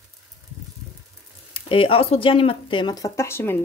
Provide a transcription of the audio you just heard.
أقصد يعني ما تفتحش منك.